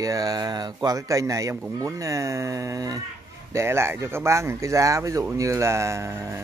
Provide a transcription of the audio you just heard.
Qua cái kênh này em cũng muốn để lại cho các bác những cái giá, ví dụ như là.